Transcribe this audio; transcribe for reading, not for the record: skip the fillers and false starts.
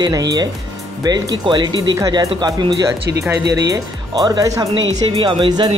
नहीं है। बेल्ट की क्वालिटी देखा जाए तो काफ़ी मुझे अच्छी दिखाई दे रही है। और गाइस हमने इसे भी अमेज़न।